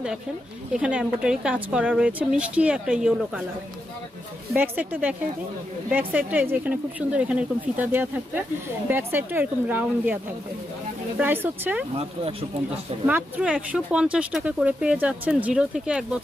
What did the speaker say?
দেখেন এখানে এমব্রয়ডারি কাজ করা রয়েছে, মিষ্টি একটা yellow colour. Back সাইডটা দেখাই দিই। ব্যাক সাইডটা এই যে এখানে খুব সুন্দর, এখানে এরকম ফিতা দেওয়া থাকবে, ব্যাক সাইডটা এরকম রাউন্ড দেওয়া থাকবে। প্রাইস হচ্ছে মাত্র 150 টাকা। মাত্র 150 টাকা করে পেয়ে যাচ্ছেন 0 থেকে 1 বছর।